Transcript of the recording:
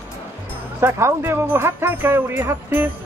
자, 가운데 보고 하트 할까요, 우리 하트?